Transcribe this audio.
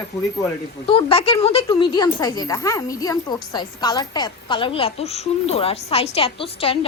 খুবই কোয়ালিটিফুল। টোট ব্যাগের মধ্যে একটু মিডিয়াম সাইজ এটা, হ্যাঁ, মিডিয়াম টোট সাইজ। কালারগুলো এত সুন্দর আর সাইজটা এত স্ট্যান্ডার্ড।